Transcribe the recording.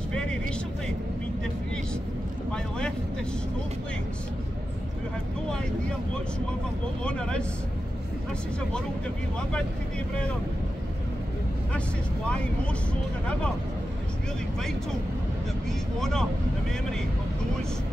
Very recently been defaced by leftist snowflakes who have no idea whatsoever what honour is. This is the world that we live in today, brethren. This is why, more so than ever, it's really vital that we honour the memory of those.